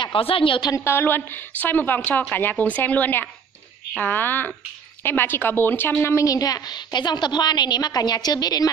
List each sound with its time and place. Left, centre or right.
0.0 s a woman's voice: left
0.7 s speech: left
6.2 s a woman's voice: left